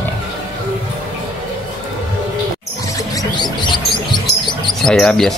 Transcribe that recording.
Saya biasa.